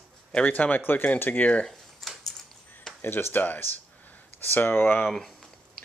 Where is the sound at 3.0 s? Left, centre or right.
Left.